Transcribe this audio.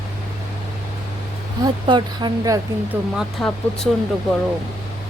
হাত পা ঠান্ডা, কিন্তু মাথা প্রচণ্ড গরম।